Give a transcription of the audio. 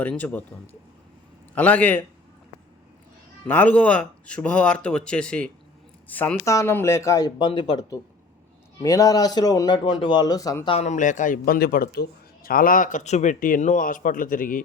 వరించబోతోంది. అలాగే నాలుగవ శుభవార్త వచ్చేసి సంతానం లేక ఇబ్బంది పడుతూ, మీనారాశిలో ఉన్నటువంటి వాళ్ళు సంతానం లేక ఇబ్బంది పడుతూ చాలా ఖర్చు పెట్టి ఎన్నో హాస్పిటల్ తిరిగి.